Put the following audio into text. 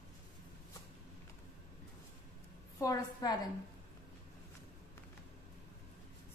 Forest Wedding.